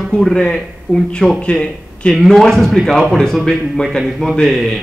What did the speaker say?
Ocurre un choque que no es explicado por esos mecanismos de